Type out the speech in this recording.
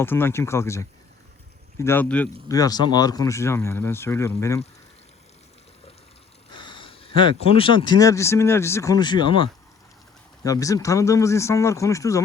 Altından kim kalkacak? Bir daha duyarsam ağır konuşacağım yani, ben söylüyorum. Benim konuşan tinercisi minercisi konuşuyor ama ya bizim tanıdığımız insanlar konuştuğu zaman.